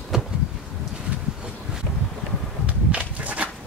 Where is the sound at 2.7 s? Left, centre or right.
Right.